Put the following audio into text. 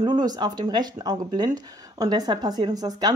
Lulu ist auf dem rechten Auge blind und deshalb passiert uns das ganz